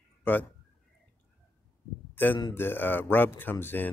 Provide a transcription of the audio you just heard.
But then the rub comes in.